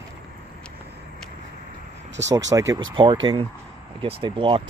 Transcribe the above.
Just looks like it was parking. I guess they blocked